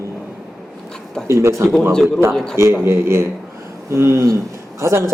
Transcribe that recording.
같다. 기본적으로 일맥상통하고 있다. 예, 같다. 예. 가장.